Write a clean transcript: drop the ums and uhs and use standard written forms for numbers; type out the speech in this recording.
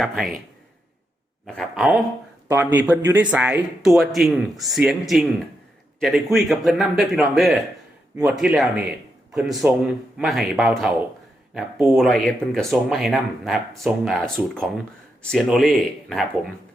จับให้ นะครับ เอาตอนนี้เพิ่นอยู่ในสายตัวจริงเสียงจริง จะได้คุยกับเพิ่นนำเด้อพี่น้องเด้องวดที่แล้วนี่เพิ่นส่งมาให้บ่าวเฒ่านะครับปูร้อยเอ็ดเพิ่นก็ส่งมาให้นำนะครับส่งสูตรของเซียนโอเล่นะครับผม